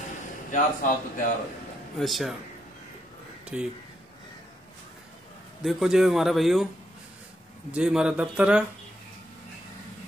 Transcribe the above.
4 साल तो तैयार हो जाता है। अच्छा ठीक। देखो जी हमारा भाइयों, जी हमारा दफ्तर है।